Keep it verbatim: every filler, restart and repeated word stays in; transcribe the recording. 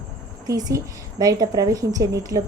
తీసి బయట ప్రవహించే నీటిలో.